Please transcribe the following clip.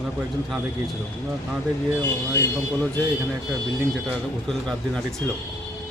ওনারা কয়েকজন থানাতে গিয়েছিল। ওনারা থানাতে গিয়ে ওনারা ইনফর্ম করলো যে এখানে একটা বিল্ডিং যেটা হোটেল রাত দিন আগে ছিল।